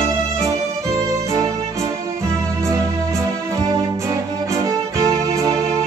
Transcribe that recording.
(no speech)